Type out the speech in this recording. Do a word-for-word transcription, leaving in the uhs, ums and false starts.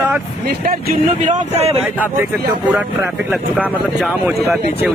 Mister Junnu blogs आए भाई। आप देख सकते हो पूरा ट्रैफिक लग चुका है, मतलब जाम हो चुका है पीछे।